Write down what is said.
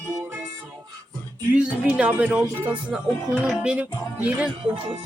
100.000 abone olduktan sonra okulu, benim yeni okul.